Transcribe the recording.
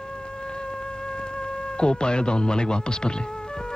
ಕೋಪ ಎಳ್ದ ಅವನ ಮನೆಗೆ ವಾಪಸ್ ಬರ್ಲಿ.